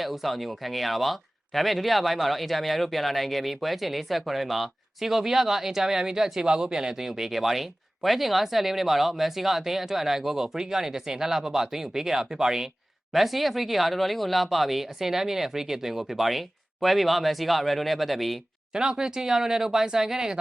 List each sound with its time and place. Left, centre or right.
0.0 s speech: centre
13.1 s speech: centre
18.7 s speech: centre